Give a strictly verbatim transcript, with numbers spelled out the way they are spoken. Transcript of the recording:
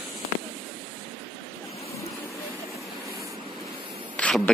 خرب.